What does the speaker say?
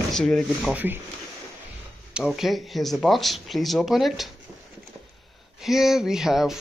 It's a really good coffee. Okay, here's the box. Please open it. Here we have